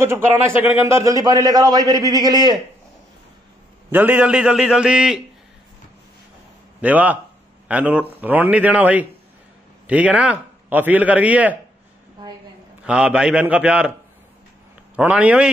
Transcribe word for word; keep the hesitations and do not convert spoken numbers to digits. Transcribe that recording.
चुप कराना एक सेकंड के अंदर। जल्दी पानी लेकर आओ भाई मेरी बीवी के लिए, जल्दी जल्दी जल्दी जल्दी। देवा एनु रोन नहीं देना भाई, ठीक है ना? और फील कर गई है भाई बहन का। हाँ भाई बहन का प्यार, रोना नहीं है भाई।